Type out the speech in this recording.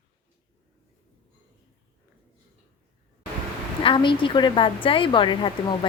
আমি কি করে বাদ যাই, বরের হাতে মোবাইল।